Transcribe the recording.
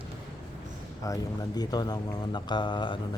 Yung nandito na mga naka ano na.